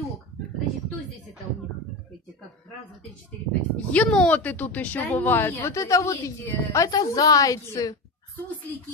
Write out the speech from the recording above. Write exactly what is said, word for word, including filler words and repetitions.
Подожди, кто здесь это у них? Эти, как раз, два, три, четыре, пять. Еноты тут еще Да бывают. Нет, вот это вот, эти, а это суслики. Зайцы. Суслики.